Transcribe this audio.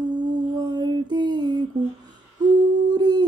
부활되고 우리.